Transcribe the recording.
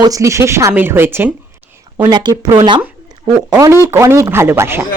মজলিসে সামিল হয়েছেন। ওনাকে প্রণাম ও অনেক অনেক ভালোবাসা।